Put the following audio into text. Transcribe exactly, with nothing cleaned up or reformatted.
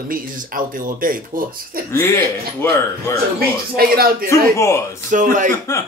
The meat is just out there all day. Pause. Yeah, word, word. So meat just hanging out there. Super right? Pause. So like.